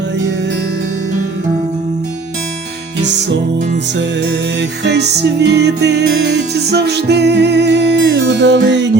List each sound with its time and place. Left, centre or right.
4.8 s music: right